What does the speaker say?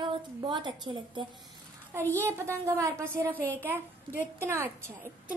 बहुत अच्छे लगते हैं। और ये पतंग हमारे पास सिर्फ एक है जो इतना अच्छा है, इतना।